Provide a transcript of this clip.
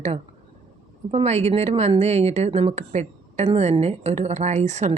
കേട്ടോ. അപ്പം വൈകുന്നേരം വന്നു കഴിഞ്ഞിട്ട് നമുക്ക് പെട്ടെന്ന് തന്നെ ഒരു റൈസ്.